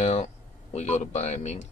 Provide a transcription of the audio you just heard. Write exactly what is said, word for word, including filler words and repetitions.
Now we go to binding.